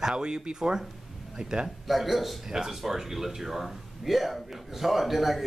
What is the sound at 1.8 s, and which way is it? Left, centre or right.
Speech, centre.